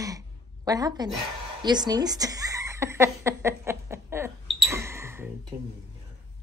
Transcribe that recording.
What happened? You sneezed?